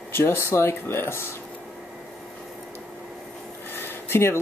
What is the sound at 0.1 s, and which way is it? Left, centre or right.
Speech, left.